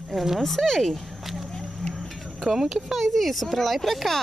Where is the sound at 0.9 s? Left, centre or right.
Centre.